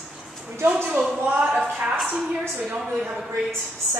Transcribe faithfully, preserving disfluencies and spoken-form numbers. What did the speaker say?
We don't do a lot of casting here, so we don't really have a great set.